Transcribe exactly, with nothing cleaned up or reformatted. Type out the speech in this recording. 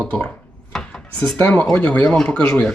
Мотор. Система одягу, я вам покажу, як.